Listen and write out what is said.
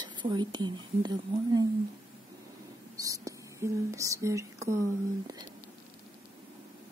14 in the morning. Still, it's very cold.